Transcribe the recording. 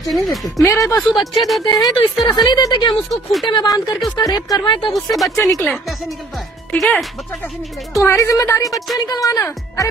नहीं देते। मेरे पशु बच्चे देते हैं तो इस तरह से नहीं देते कि हम उसको खूंटे में बांध करके उसका रेप करवाएं तब उससे बच्चे निकले। कैसे निकलता है? ठीक है, बच्चा कैसे निकलेगा? तुम्हारी जिम्मेदारी बच्चा निकलवाना। अरे।